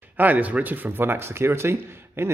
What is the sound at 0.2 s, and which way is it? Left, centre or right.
Speech, right.